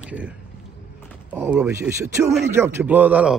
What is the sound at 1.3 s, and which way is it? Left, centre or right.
A man's voice, centre.